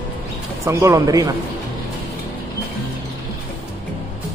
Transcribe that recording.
Son golondrinas.